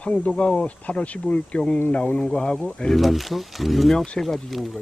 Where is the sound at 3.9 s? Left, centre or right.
Left.